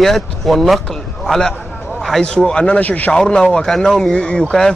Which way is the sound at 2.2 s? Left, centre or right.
Centre.